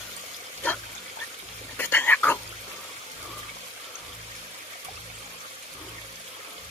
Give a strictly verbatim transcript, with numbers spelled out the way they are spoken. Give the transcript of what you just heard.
Nakita niya ako.